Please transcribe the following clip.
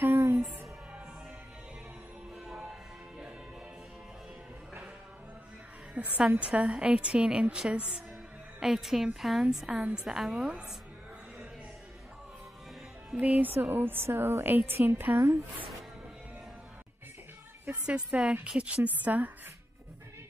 The Santa, 18 inches, £18, and the owls. These are also £18. This is their kitchen stuff.